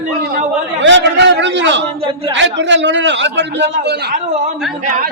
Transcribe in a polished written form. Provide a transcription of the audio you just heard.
ನಾವು ಹೋಗಿ ಏ, ಬರ್ಬೇಡ, ಬಿಡು ನೀನು. ಆಯ್ತು, ಬರ್ರಿ, ಅಲ್ಲಿ ನೋಡೋಣ ಹಾಸ್ಪಿಟಲ್. ಯಾರು?